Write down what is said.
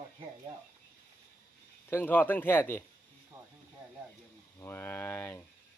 แค่แล้ว เทิงทอดเทิงแท้ติ ทั้งทอดทั้งแค่แล้วเดี๋ยวนี้ ว้าย